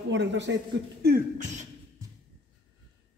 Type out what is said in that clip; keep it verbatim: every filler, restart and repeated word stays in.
Vuodelta seitsemänkymmentäyksi.